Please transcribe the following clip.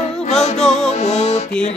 valdovo.